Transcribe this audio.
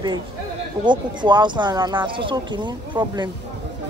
Beg. We go cook for house now, na so so kini problem.